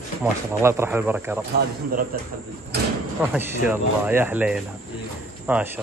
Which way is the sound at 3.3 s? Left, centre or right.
Centre.